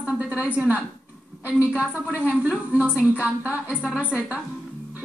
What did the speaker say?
Bastante tradicional. En mi casa, por ejemplo, nos encanta esta receta.